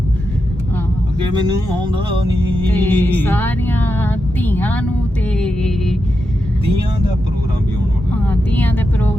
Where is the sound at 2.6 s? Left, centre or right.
Centre.